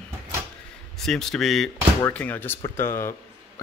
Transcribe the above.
Seems to be working. I just put the